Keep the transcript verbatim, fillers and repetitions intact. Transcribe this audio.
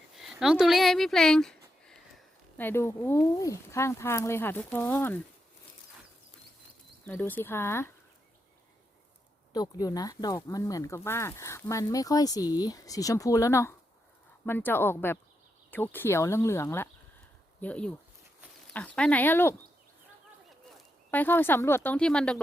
น้องตูลี่ให้พี่เพลง ไหนดูอุ้ยข้างทางเลยค่ะทุกคน ไหนดูสิคะ ดกอยู่นะ ดอกมันเหมือนกับว่า มันไม่ค่อยสีสีชมพูแล้วเนาะ มันจะออกแบบเขียวๆเหลืองๆละ เยอะอยู่ อ่ะ ไปไหนอะลูก ไปเข้าไปสำรวจตรงที่มันด